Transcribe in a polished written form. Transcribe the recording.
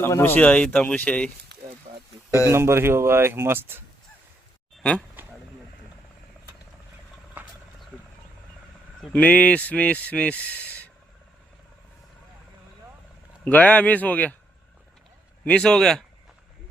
तांबूशी आई, तांबूशी आई. एक नंबर शिवबाई, मस्त. हं? Miss, miss, miss गया, मिस हो गया, मिस हो गया.